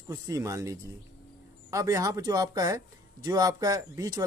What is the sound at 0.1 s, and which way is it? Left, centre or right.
Speech, centre.